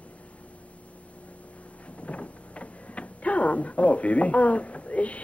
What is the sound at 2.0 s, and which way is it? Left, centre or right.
Speech, left.